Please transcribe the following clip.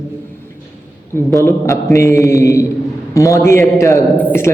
বলো। আপনি ম দিয়ে একটা ইসলামিক।